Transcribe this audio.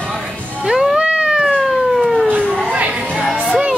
Woo!